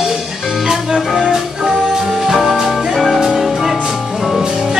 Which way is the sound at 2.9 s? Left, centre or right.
Centre.